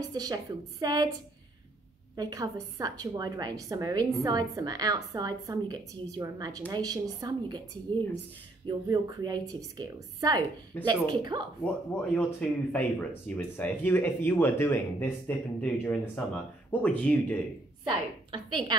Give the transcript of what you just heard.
Mr. Sheffield said, they cover such a wide range. Some are inside, some are outside, some you get to use your imagination, some you get to use your real creative skills. So let's kick off. What are your two favourites, you would say? If you were doing this DipnDo during the summer, what would you do? So I think